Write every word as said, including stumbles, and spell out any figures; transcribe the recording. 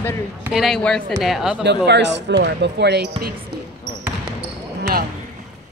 It ain't worse than that other floor, The first though. floor before they fixed it. No.